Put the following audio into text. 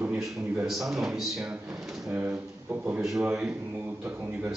Również uniwersalną misję, powierzyła mu taką uniwersalną.